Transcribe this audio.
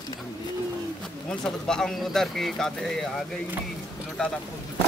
Own शब्द बआ ओंगदर की कादे आगे ही लोटा दा फूल।